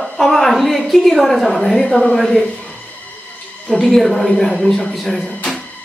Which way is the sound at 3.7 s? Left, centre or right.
Centre.